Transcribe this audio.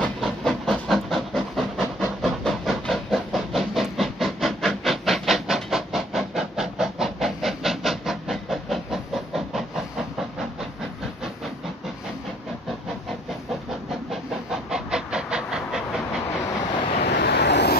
(no speech)